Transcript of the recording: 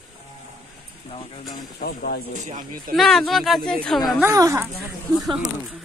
না, তোমার কাছে না।